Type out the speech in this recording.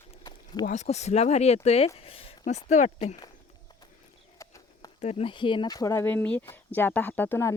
वास कसला भारी येतोय, मस्त वाटतंय. तर ना हे ना थोडा वेळ मी जे आता हातातून आले.